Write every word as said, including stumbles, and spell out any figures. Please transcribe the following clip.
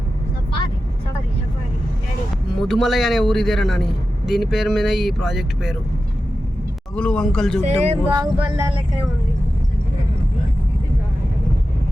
Safari safari safari daddy. Mudumalai అనే ఊరు ఇదేరా నాని. దీని పేరు మీద ఈ ప్రాజెక్ట్ పేరు. పగులు వంకలు చూడడం. సేమ్ బాహుబలి లెక్కనే ఉంది.